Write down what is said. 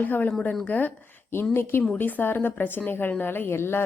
வளமுடன்க. இன்னைக்கு முடி சார்ந்த பிரச்சனைகள்னால எல்லா